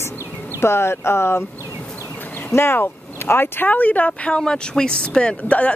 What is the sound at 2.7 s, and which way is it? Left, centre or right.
Speech, left.